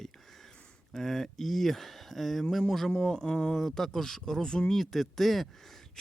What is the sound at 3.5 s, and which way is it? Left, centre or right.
Speech, centre.